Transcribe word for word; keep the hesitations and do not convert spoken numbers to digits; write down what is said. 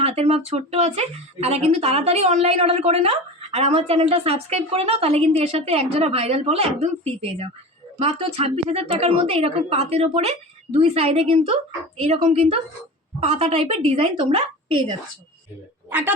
হাতের মাপ ছোট্ট আছে, তারা কিন্তু তাড়াতাড়ি অনলাইন অর্ডার করে নাও আর আমার চ্যানেলটা সাবস্ক্রাইব করে নাও, তাহলে কিন্তু এর সাথে একজোড়া ভাইরাল পলা একদম ফ্রি পেয়ে যাও। মাত্র ছাব্বিশ হাজার টাকার মধ্যে এরকম পাতের ওপরে দুই সাইডে কিন্তু এরকম কিন্তু পাতা টাইপের ডিজাইন তোমরা পেয়ে যাচ্ছ। একটা।